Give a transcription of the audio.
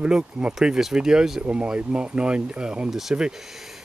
A look at my previous videos on my Mark 9 Honda Civic.